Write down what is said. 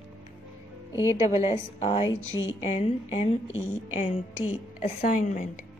ASSIGNMENT, assignment.